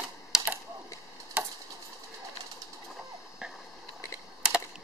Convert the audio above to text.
(no speech)